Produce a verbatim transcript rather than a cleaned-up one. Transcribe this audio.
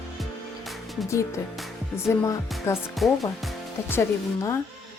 Діти, зима казкова та чарівна.